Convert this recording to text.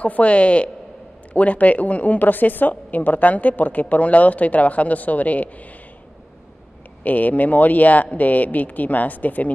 Fue un proceso importante porque por un lado estoy trabajando sobre memoria de víctimas de